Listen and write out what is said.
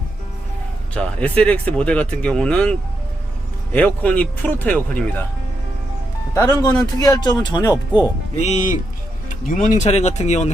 자, SLX 모델 같은 경우는 에어컨이 프로토 에어컨입니다. 다른 거는 특이할 점은 전혀 없고, 이 뉴모닝 차량 같은 경우는